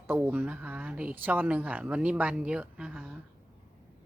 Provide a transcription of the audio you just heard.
ตูมนะคะอีกช่อหนึ่งค่ะ วันนี้บานเยอะนะคะ